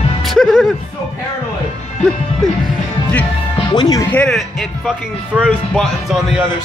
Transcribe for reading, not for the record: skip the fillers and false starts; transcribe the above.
I'm so paranoid. When you hit it, it fucking throws buttons on the other